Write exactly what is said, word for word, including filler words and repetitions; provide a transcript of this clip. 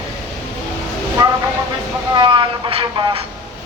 Para po mabilis makalabas yung bus.